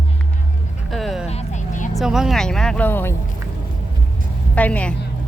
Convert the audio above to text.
เออ ทรงพระไงมากเลย ไปแม่